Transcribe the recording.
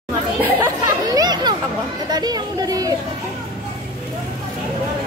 Ini apa? Tadi yang udah di.